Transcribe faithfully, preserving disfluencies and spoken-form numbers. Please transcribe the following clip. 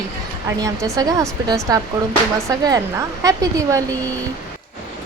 आणि आमच्या सगळ्या हॉस्पिटल स्टाफकडून तुम्हा सगळ्यांना हॅपी दिवाळी.